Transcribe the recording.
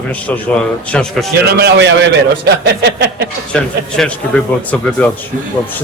Myślę, że ciężko się Yo no me la voy a beber, o sea. Ciężki wybór, co wybrać, bo